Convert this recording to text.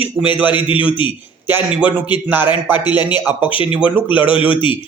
उमेदवारी दिली होती. त्या निवडणुकीत नारायण पाटील यांनी अपक्ष निवडणूक लढवली होती.